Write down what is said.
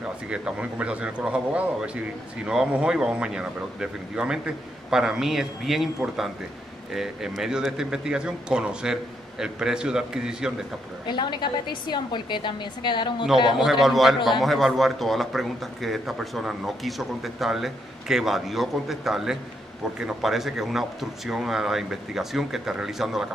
Así que estamos en conversaciones con los abogados, a ver si no vamos hoy, vamos mañana. Pero definitivamente para mí es bien importante, en medio de esta investigación, conocer el precio de adquisición de estas pruebas. Es la única petición porque también se quedaron otras. No, vamos a evaluar todas las preguntas que esta persona no quiso contestarle, que evadió contestarle, porque nos parece que es una obstrucción a la investigación que está realizando la Cámara.